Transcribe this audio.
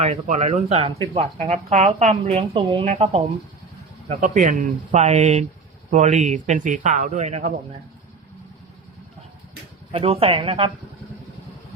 สปอตไลท์รุ่น 30 วัตต์นะครับขาวต่ำเหลืองสูงนะครับผม แล้วก็เปลี่ยนไฟ ตัวหรี่เป็นสีขาวด้วยนะครับผมนะ มาดูแสงนะครับ